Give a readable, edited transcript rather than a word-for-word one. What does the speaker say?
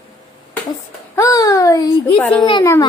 Hoy! Gising na naman.